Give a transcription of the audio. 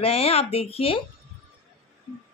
रहे हैं, आप देखिए।